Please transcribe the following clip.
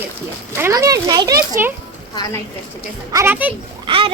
અને mummy, night dress છે? હા, નાઇટ ડ્રેસ છે. આ રાતે આ.